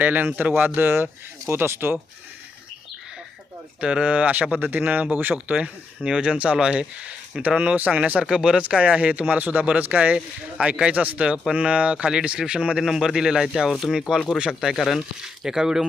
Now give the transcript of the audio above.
आल्यानंतर वाद होत असतो. तर अशा पद्धतीनं बघू शकतोय नियोजन चालू आहे. मित्रांनो, सांगण्यासारखं बरंच काय आहे, तुम्हाला सुद्धा बरंच काय ऐकायचं असतं, पण खाली डिस्क्रिप्शनमध्ये नंबर दिलेला आहे, त्यावर तुम्ही कॉल करू शकताय, कारण एका व्हिडिओ.